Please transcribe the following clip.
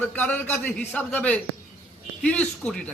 সরকারের কাছে হিসাব যাবে 30 কোটি টাকা।